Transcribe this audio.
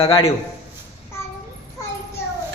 गाडी.